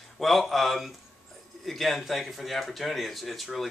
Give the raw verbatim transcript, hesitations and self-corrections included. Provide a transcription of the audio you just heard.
Well, um, again, thank you for the opportunity. It's, it's really